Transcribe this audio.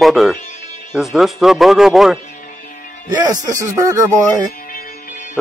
Buddy, is this the Burger Boy? Yes, this is Burger Boy.